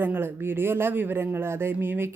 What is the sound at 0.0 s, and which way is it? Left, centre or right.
Speech, right.